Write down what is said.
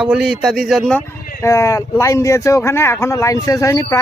বলি ইত্যাদির জন্য লাইন দিয়েছে ওখানে, এখনও লাইন শেষ হয়নি। প্রায়।